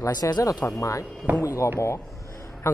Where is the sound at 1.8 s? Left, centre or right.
Left.